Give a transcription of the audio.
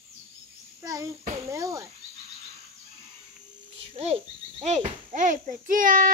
Pra gente comer, ué. Ei, ei, ei, Petinha.